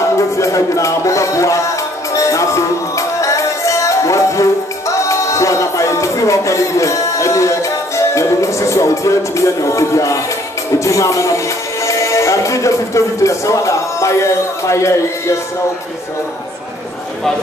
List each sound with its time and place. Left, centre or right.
0.4 s music: left